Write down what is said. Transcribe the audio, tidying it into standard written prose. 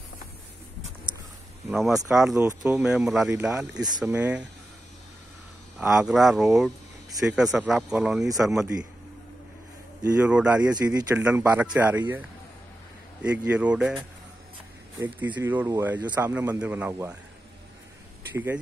नमस्कार दोस्तों, मैं मुरारी लाल इस समय आगरा रोड शेखर सर्राफ कॉलोनी सरमदी, ये जो रोड आ रही है सीधी चिल्ड्रन पार्क से आ रही है। एक ये रोड है, एक तीसरी रोड वो है जो सामने मंदिर बना हुआ है, ठीक है जी।